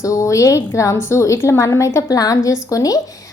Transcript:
8 grams ఇట్లా మనమైతే plan చేసుకొని.